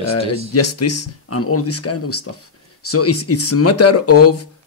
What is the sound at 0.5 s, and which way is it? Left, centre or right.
Speech, left.